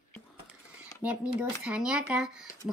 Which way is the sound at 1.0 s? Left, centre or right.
Centre.